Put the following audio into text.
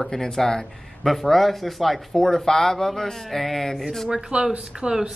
Working inside. But for us, it's like 4 to 5 of us, and it's... So we're close.